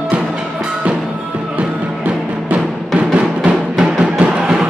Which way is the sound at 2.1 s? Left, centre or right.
Right.